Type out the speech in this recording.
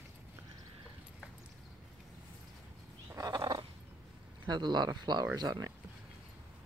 Has a lot of flowers on it.